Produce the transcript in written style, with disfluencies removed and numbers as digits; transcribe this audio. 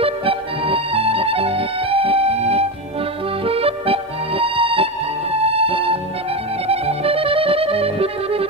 (no speech)